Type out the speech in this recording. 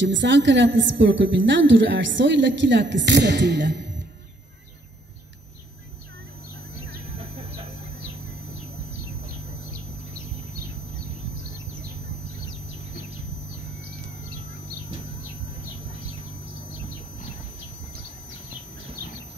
Ankara Atlı Spor Kulübü'nden Duru Ersoy, Lucky Luck isimli atıyla.